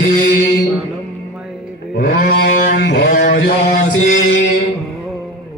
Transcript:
ఓం భోజోసి.